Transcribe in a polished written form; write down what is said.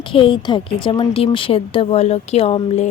খেয়েই থাকি, যেমন ডিম সেদ্ধ বলো কি অমলেট।